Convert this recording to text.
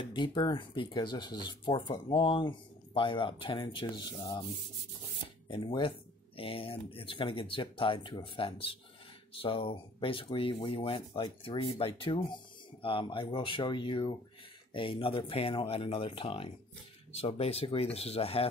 Deeper because this is 4 foot long by about 10 inches in width, and it's going to get zip tied to a fence. So basically we went like 3 by 2. I will show you another panel at another time. So basically this is a half.